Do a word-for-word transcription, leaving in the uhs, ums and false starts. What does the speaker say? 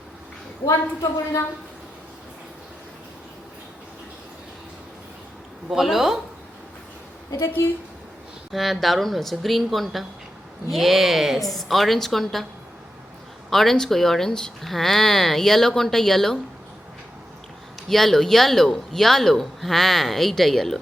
One টুটা বলে নাও। বলো। এটা কি? হ্যাঁ, দারুণ হয়েছে। গ্রিন কোনটা? ইয়েস। অরেঞ্জ কোনটা? অরেঞ্জ কই? অরেঞ্জ, হ্যাঁ। ইয়েলো কোনটা? Yellow, yellow, yellow, yellow. হ্যাঁ, এইটা ইয়েলো।